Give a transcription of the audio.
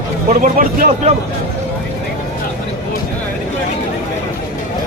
போடு போடு போடு.